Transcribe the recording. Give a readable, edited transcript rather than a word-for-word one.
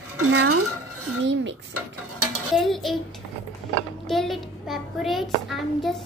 Now we mix it till it evaporates. I'm just